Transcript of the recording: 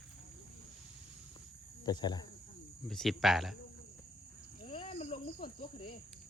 ไปใส่ละ ไปซีดป่าแล้ว เอ้ย มันลงมื้อฝนตกเด้